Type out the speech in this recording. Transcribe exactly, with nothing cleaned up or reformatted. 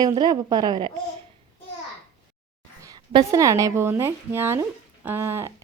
മുതൽ അപ്പപ്പാറ വരെ ബസ്സിനാണേ പോകുന്നത്. ഞാനും.